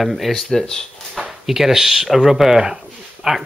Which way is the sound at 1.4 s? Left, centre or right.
Centre.